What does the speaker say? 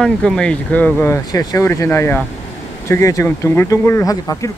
만큼의 세월이 지나야 저게 지금 둥글둥글하게 바뀔.